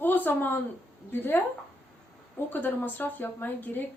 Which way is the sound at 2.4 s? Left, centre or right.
Left.